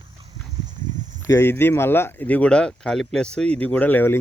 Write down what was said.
ఇక ఇది మళ్ళా ఇది కూడా ఖాళీ ప్లేస్, ఇది కూడా లెవెలింగ్.